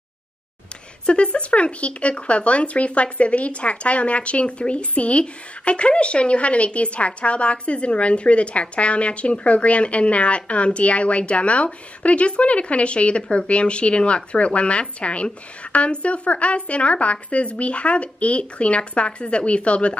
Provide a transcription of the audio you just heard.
So this is from Peak Equivalence Reflexivity Tactile Matching 3C. I've kind of shown you how to make these tactile boxes and run through the tactile matching program in that DIY demo, but I just wanted to kind of show you the program sheet and walk through it one last time. So for us in our boxes, we have 8 Kleenex boxes that we filled with